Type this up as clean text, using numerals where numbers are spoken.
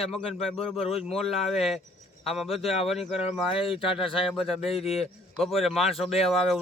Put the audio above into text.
મગનભાઈ બરોબર રોજ મોરલા આવે. આમાં બધું આ વનીકરણમાં એ ટાટા સાહેબ બધા બેહી રહીએ. બપોરે માણસો બે આવે.